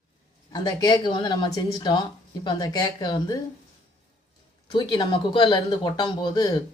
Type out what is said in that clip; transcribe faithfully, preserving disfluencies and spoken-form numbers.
அந்த கேக்கு வந்து நம்ம செஞ்சிட்டோம். இப்போ அந்த கேக்கை வந்து தூக்கி நம்ம குக்கரில் இருந்து கொட்டும் போது.